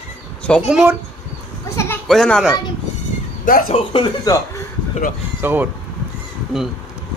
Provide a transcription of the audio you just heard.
চকু মুদ। পইচা নাই আৰু। দে, চকু লৈছ। চকু মুদ।